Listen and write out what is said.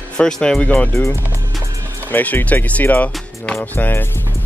First thing we're going to do, make sure you take your seat off, you know what I'm saying?